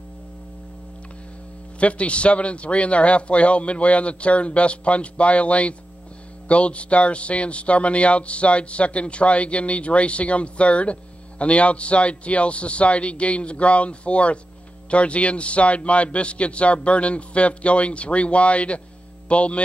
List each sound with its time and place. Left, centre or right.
1.8 s a man's voice: left